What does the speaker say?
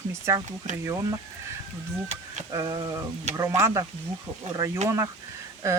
Місцях, в двох регіонах, в двох громадах, в двох районах.